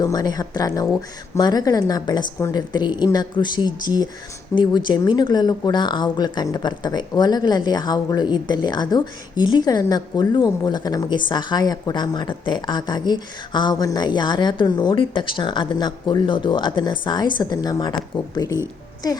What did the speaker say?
ಮನೆ ಹತ್ರ ನಾವು ಮರಗಳನ್ನು ಬೆಳೆಸ್ಕೊಂಡಿರ್ತೀರಿ. ಇನ್ನು ಕೃಷಿ ನೀವು ಜಮೀನುಗಳಲ್ಲೂ ಕೂಡ ಹಾವುಗಳು ಕಂಡು ಬರ್ತವೆ. ಹೊಲಗಳಲ್ಲಿ ಹಾವುಗಳು ಇದ್ದಲ್ಲಿ ಅದು ಇಲಿಗಳನ್ನು ಕೊಲ್ಲುವ ಮೂಲಕ ನಮಗೆ ಸಹಾಯ ಕೂಡ ಮಾಡುತ್ತೆ. ಹಾಗಾಗಿ ಹಾವನ್ನು ಯಾರಾದರೂ ನೋಡಿದ ತಕ್ಷಣ ಅದನ್ನು ಕೊಲ್ಲೋದು, ಅದನ್ನು ಸಾಯಿಸೋದನ್ನು ಮಾಡೋಕ್ಕೆ ಹೋಗಬೇಡಿ. ಅಷ್ಟೇ.